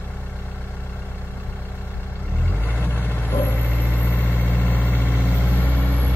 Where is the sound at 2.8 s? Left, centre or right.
Left.